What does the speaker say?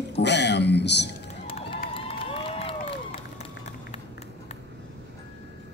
Rams.